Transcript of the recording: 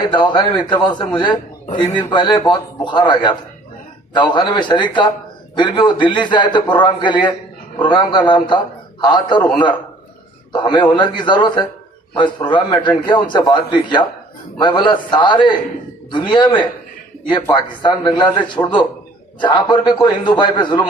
दवाखाने में इत्तेफाक से मुझे 3 दिन पहले बहुत बुखार आ गया था, दवाखाने में शरीक था, फिर भी वो दिल्ली से आए थे प्रोग्राम के लिए। प्रोग्राम का नाम था हाथ और हुनर। तो हमें हुनर की जरूरत है। मैं इस प्रोग्राम में अटेंड किया, उनसे बात भी किया। मैं बोला सारे दुनिया में, ये पाकिस्तान बांग्लादेश छोड़ दो, जहां पर भी कोई हिंदू भाई पे जुल्म।